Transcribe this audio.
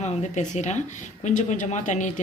வந்து பிசைகிறேன். கொஞ்சம் கொஞ்சமாக தண்ணியை.